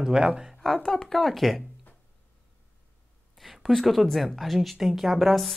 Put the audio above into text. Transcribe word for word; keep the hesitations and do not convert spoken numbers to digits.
Ela, ela tá porque ela quer. Por isso que eu tô dizendo, a gente tem que abraçar.